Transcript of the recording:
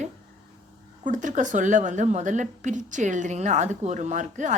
கொடுத்துருக்க சொல்ல வந்து முதல்ல பிரித்து எழுதுறீங்கன்னா அதுக்கு ஒரு மார்க்கு.